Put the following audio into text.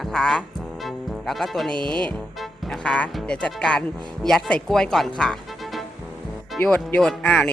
นะคะ แล้วก็ตัวนี้ นะคะ เดี๋ยวจัดการยัดใส่กล้วยก่อนค่ะ หยุดหยุด